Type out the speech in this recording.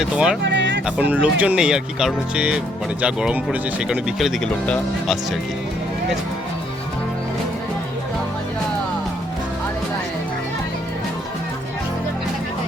তোমার এখন লোকজন নেই আর কি, কারণ হচ্ছে মানে যা গরম পড়েছে সেখানে বিকেলের দিকে লোকটা আসছে আর কি, ঠিক আছে।